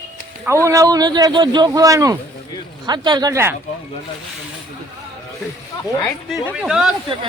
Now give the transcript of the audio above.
આવું નવું નીકળે તો જોખવાનું 17 કટા.